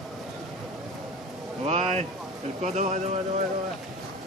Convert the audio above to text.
Давай, Елько, давай, давай, давай, давай.